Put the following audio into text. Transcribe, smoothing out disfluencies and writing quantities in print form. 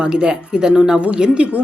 ಆಗಿದೆ. ಇದನ್ನು ನಾವು ಎಂದಿಗೂ.